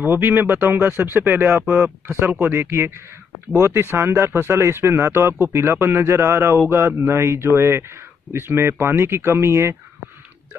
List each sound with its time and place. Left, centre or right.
0.0 s speech: right